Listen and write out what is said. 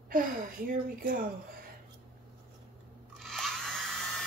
Here we go.